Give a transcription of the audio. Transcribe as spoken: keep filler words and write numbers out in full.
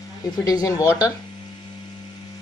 If it is in water.